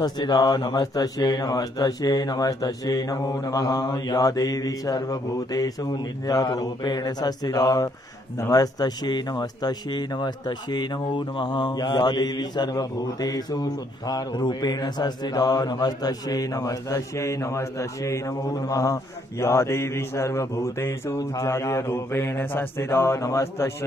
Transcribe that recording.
संस्थिता नमस्तस्यै नमस्तस्यै नमस्तस्यै नमो नमः। या देवी सर्वभूतेषु निद्रारूपेण संस्थिता नमस्तस्यै नमस्तस्यै नमस्तस्यै नमो नमः। या देवी सर्वभूतेषु शुद्धारूपेण संस्थिता नमस्तस्यै नमस्तस्यै नमस्तस्यै नमो नमः। या देवी सर्वभूतेषु छायारूपेण संस्थिता नमस्तस्यै।